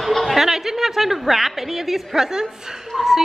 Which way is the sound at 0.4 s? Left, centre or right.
Centre.